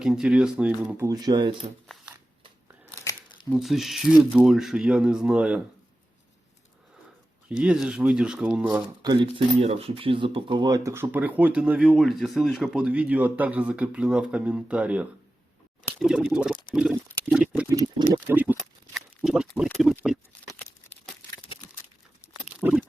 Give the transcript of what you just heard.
Интересно именно получается. Ну це ще дольше, я не знаю. Есть же ж выдержка у нас коллекционеров, чтобы ще запаковать. Так что переходьте на Виолити, ссылочка под видео, а также закреплена в комментариях.